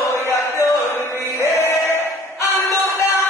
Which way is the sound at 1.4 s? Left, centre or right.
Left.